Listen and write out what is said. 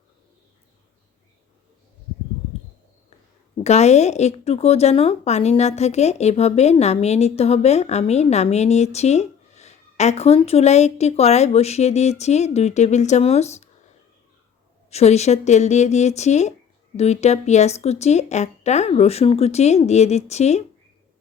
গায়ে একটুকু যেন পানি না থাকে এভাবে নামিয়ে নিতে হবে। আমি নামিয়ে নিয়েছি। এখন চুলায় একটি কড়াই বসিয়ে দিয়েছি, 2 টেবিল চামচ সরিষার তেল দিয়ে দিয়েছি, 2টা পেঁয়াজ কুচি, একটা রসুন কুচি দিয়ে দিচ্ছি।